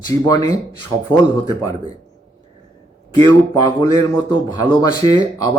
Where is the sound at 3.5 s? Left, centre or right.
Centre.